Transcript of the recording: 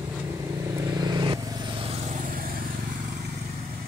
(no speech)